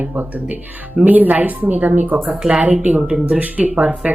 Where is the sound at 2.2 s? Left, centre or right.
Centre.